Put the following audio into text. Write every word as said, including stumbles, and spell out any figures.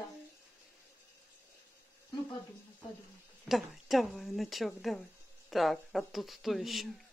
Ну, подумай, подумай. Давай, давай, внучок, давай. Так, а тут кто еще?